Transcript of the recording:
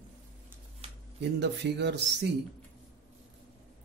In the figure C,